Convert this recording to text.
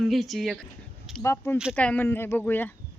घ्यायची एक. बापूंचं काय म्हणणं आहे बघूया.